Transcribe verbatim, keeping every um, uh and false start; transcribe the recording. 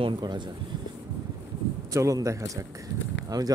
ভ্রমণ করা যায়। চলুন দেখা যাক। আমি।